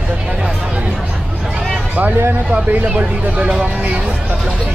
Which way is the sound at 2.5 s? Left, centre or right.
Right.